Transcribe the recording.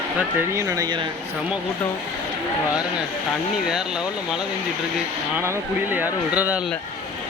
அதான் தெரியும்னு நினைக்கிறேன். செம்ம கூட்டம் பாருங்க. தண்ணி வேறு லெவலில் மழை பெஞ்சிட்டு இருக்கு. ஆனாலும் குழியில் யாரும் விடுறதா இல்லை.